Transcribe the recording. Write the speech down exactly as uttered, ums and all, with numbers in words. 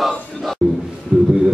രൂപീകരണം.